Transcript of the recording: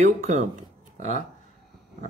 O campo, tá?